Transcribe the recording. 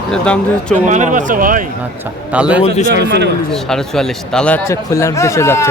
এটার দাম দিচ্ছে 54। আচ্ছা, তাহলে বলছি 44.5। 44.5। তাহলে হচ্ছে খুলনার উদ্দেশ্যে যাচ্ছে।